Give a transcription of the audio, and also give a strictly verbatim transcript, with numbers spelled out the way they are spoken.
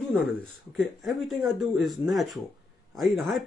Do none of this. Okay, everything I do is natural. I eat a high